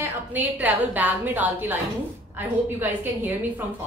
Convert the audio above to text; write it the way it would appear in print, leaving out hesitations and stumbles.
अपने travel bag में डाल के लाई हूँ। I hope you guys can hear me from far.